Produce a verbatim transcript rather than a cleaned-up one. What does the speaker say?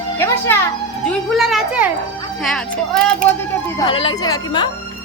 এ বাসা জুই ফুলার আছে? হ্যাঁ আছে। ওই বৌদিকে দিয়ে দাও। ভালো লাগছে কাকিমা?